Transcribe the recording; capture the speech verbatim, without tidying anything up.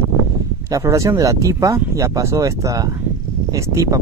La floración de la tipa ya pasó, esta es tipa.